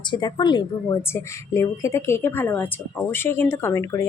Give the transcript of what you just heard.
দেখো লেবু হয়েছে। লেবু খেতে কে কে ভালোবাসো অবশ্যই কিন্তু কমেন্ট করে।